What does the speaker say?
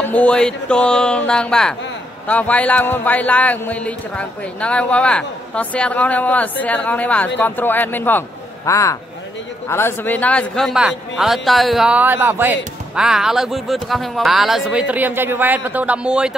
1ទល់នឹងបាទតោះវាយឡើងវាយឡើងមេលីច្រើនពេកហ្នឹងហើយបងបាទតោះ share ទាំងអស់គ្នាបាទ share ទាំងអស់គ្នាបាទគាំទ្រ admin ផងបាទឥឡូវសវីហ្នឹងហើយសង្ឃឹមបាទឥឡូវទៅហើយបាទវេតបាទឥឡូវវឺតវឺតទាំងអស់គ្នាបាទឥឡូវសវីត្រៀមចេញពីវេតបន្ទូ11។